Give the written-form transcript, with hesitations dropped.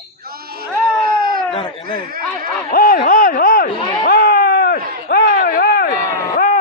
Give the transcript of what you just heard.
Hoi, hoi, hoi. Hoi, hoi, hoi.